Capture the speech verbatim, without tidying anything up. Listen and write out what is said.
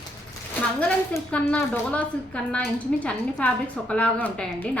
మంగళం సిల్క్ కన్నా, డోలా సిల్క్ కన్నా ఇంచుమించు అన్ని ఫ్యాబ్రిక్స్ ఒకలాగా ఉంటాయండి.